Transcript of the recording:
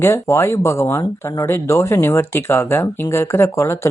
இங்க வாயு பகவான் தன்னுடைய தோஷ நிவர்த்திக்காக இங்க இருக்கிற குளத்துல.